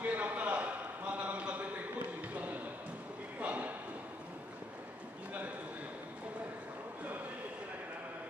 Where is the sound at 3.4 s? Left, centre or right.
Right.